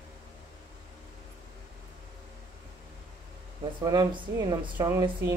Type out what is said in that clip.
That's what I'm seeing. I'm strongly seeing.